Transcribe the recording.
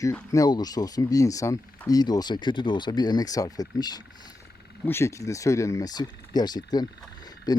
Ne olursa olsun bir insan iyi de olsa kötü de olsa bir emek sarf etmiş. Bu şekilde söylenmesi gerçekten benim